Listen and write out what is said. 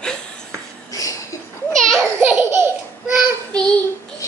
Laughing.